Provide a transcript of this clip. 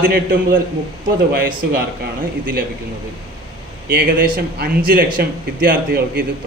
18 മുതൽ 30 വയസ്സുകാർക്കാണ് ഇത് ലഭിക്കുന്നത്. ഏകദേശം 5 ലക്ഷം വിദ്യാർത്ഥികൾക്ക് ഇത്.